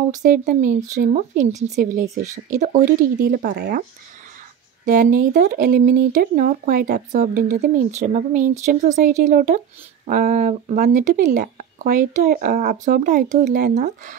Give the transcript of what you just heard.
Outside the mainstream of Indian civilization. ഇത് ഒരു രീതിയിൽ പറയാം. They are neither eliminated nor quite absorbed into the mainstream. അപ്പോൾ main stream സൊസൈറ്റിയിലോട്ട് വന്നിട്ടുമില്ല, quite absorbed ആയിട്ടുമില്ല, എന്നാൽ.